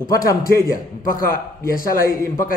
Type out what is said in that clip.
Kupata mteja mpaka biashara hii mpaka.